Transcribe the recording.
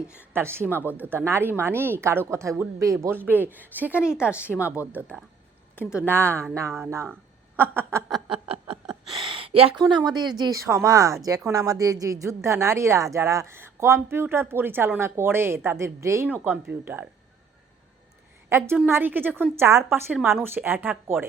তার সীমাবদ্ধতা। নারী মানেই কারো কথায় উঠবে বসবে, সেখানেই তার সীমাবদ্ধতা। কিন্তু না না না, এখন আমাদের যে সমাজ, এখন আমাদের যে যোদ্ধা নারীরা যারা কম্পিউটার পরিচালনা করে, তাদের ব্রেইনও কম্পিউটার। একজন নারীকে যখন চারপাশের মানুষ অ্যাটাক করে।